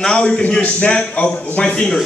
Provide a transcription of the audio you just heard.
Now you can hear snap of my fingers.